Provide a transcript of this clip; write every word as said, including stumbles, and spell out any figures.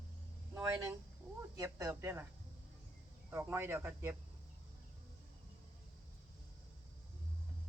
หน่อยหนึ่งอู้เจ็บเติบได้ล่ะ ตอกน้อยเดียวก็เจ็บ